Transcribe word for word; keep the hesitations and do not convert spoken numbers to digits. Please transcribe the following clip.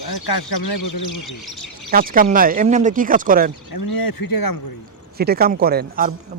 কাজ কাম নাই, বোতলে বসে। কাজ কাম নাই। এমনি আপনি কি কাজ করেন? এমনি ফিটে কাম করি। ফিটে কাম করেন। আর।